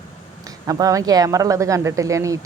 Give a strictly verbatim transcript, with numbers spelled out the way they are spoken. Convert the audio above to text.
അപ്പോൾ അവൻ ക്യാമറ ഉള്ളത് കണ്ടിട്ടില്ല, നീറ്റ്.